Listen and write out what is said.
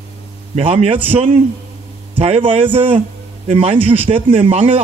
Wir haben jetzt schon teilweise in manchen Städten den Mangel.